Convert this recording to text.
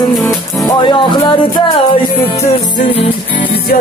Oyoqlarida yurib tursin.